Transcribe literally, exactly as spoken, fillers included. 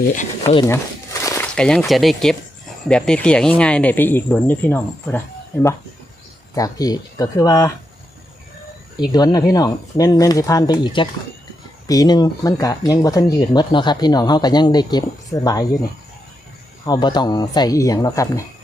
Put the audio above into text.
เขาเอิ้นหยัง ก็ยังจะได้เก็บแบบเตี้ยๆง่ายๆได้ไปอีกดนอยู่พี่น้องพูดนะเห็นบ่ จากพี่ก็คือว่า อีกดนนะพี่น้องแม่นแม่นสิผ่านไปอีกจัก ปีหนึ่งมันก็ยังบ่ทันยืดหมดเนาะครับพี่น้องเฮาก็ยังได้เก็บสบายอยู่นี่ เฮาบ่ต้องใส่อีหยังเนาะครับนี่